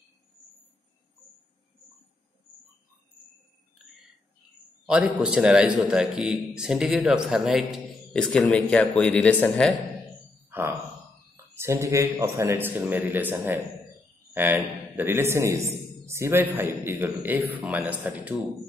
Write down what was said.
और एक question arise होता है कि सेंटीग्रेड और फ़ारेनहाइट स्केल में क्या कोई रिलेशन है? हाँ, सेंटीग्रेड और फ़ारेनहाइट स्केल में रिलेशन है and the relation is C/5 equal to F minus 32।